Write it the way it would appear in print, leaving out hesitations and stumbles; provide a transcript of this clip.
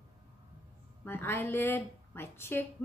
My eyelid, my cheek.